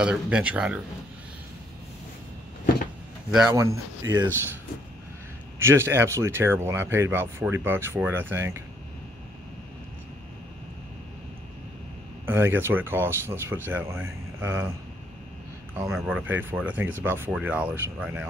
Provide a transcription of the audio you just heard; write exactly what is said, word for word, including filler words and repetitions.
Other bench grinder. That one is just absolutely terrible, and I paid about forty bucks for it, I think. I think that's what it costs. Let's put it that way. Uh, I don't remember what I paid for it. I think it's about forty dollars right now.